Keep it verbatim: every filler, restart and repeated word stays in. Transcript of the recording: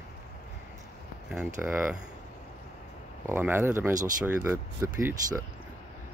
And uh, while I'm at it, I may as well show you the, the peach that